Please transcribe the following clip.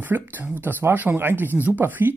Flipped. Das war schon eigentlich ein super Feed.